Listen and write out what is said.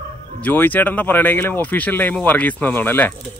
ജോയി ചേട്ടൻ എന്ന് പറയണെങ്കിലും official name Varghese എന്നാണ് അല്ലേ?